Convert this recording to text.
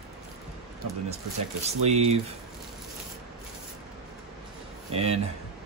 Comes in this protective sleeve. And